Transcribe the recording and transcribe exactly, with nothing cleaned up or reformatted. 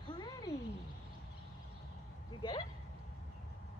Pretty. You get it?